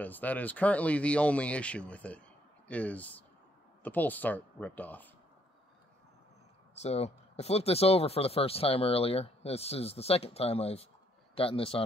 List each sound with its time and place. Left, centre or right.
0.0 s speech: centre
6.8 s speech: left